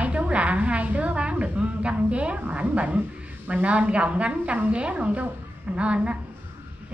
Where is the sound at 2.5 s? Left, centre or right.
Right.